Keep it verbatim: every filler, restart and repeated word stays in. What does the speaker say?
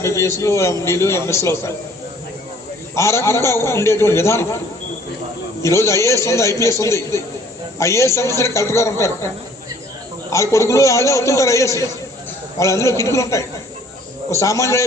ఎంబీబీఎస్లు, ఎండీలు, ఎంఎస్లు అవుతారు. ఆ రకంగా ఉండేటువంటి విధానం. ఈరోజు ఐఏఎస్ ఉంది, ఐపీఎస్ ఉంది. ఐఏఎస్ సంబంధించిన కలెక్టర్ గారు ఉంటారు, వాళ్ళ కొడుకులు వాళ్ళే అవుతుంటారు ఐఏఎస్. వాళ్ళ అందులో కిటుకులు ఉంటాయి. ఒక సామాన్య.